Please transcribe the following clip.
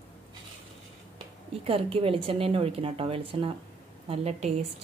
ഈ കറിക്ക് വെളിച്ചെണ്ണ തന്നെ ഒഴിക്കണം കേട്ടോ. വെളിച്ചെണ്ണ നല്ല ടേസ്റ്റ്.